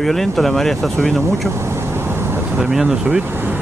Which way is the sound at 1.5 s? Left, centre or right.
Right.